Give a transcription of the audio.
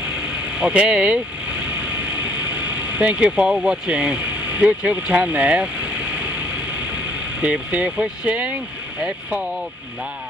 Okay. Thank you for watching YouTube channel Deep Sea Fishing Episode 9.